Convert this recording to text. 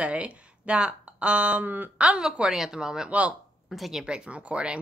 Say that I'm recording at the moment. Well, I'm taking a break from recording.